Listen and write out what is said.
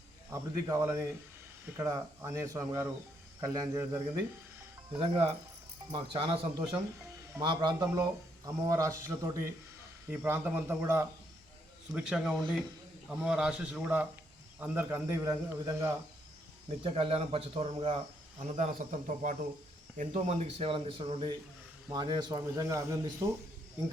అభివృద్ధి కావాలని ఇక్కడ ఆంజనేయ స్వామి గారు కళ్యాణం చేయడం జరిగింది. నిజంగా మాకు చాలా సంతోషం. మా ప్రాంతంలో అమ్మవారి ఆశీస్సులతోటి ఈ ప్రాంతం అంతా కూడా సుభిక్షంగా ఉండి అమ్మవారి ఆశీస్సులు కూడా అందరికి అందే విధంగా నిత్య కళ్యాణం పచ్చతోరణంగా అన్నదాన సత్రంతో పాటు ఎంతోమందికి సేవలు అందిస్తున్నటువంటి మా ఆంజనేయ స్వామి నిజంగా అభినందిస్తూ ఇంకా.